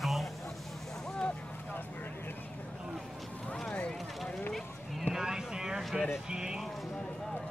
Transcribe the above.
Nice air, good skiing.